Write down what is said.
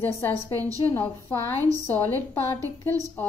A suspension of fine solid particles.